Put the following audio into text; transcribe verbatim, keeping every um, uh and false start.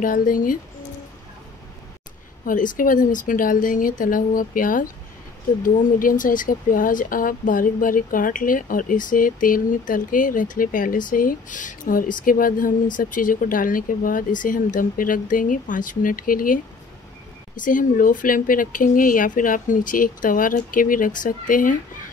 डाल देंगे। और इसके बाद हम इसमें डाल देंगे तला हुआ प्याज। तो दो मीडियम साइज़ का प्याज आप बारीक बारीक काट ले और इसे तेल में तल के रख ले पहले से ही। और इसके बाद हम इन सब चीज़ों को डालने के बाद इसे हम दम पे रख देंगे पाँच मिनट के लिए। इसे हम लो फ्लेम पे रखेंगे या फिर आप नीचे एक तवा रख के भी रख सकते हैं।